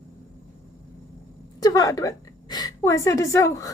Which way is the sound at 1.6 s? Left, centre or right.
Centre.